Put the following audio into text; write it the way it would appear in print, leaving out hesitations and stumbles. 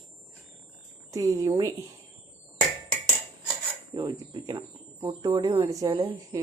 തിരുമ്മി യോജിപ്പിക്കണം. പുട്ടുപൊടി മേടിച്ചാൽ.